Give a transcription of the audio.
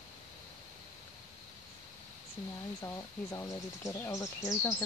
See, now he's all ready to get it. Oh, look, here we go. Here.